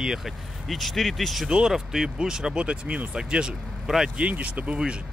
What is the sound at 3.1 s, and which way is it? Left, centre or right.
Speech, centre.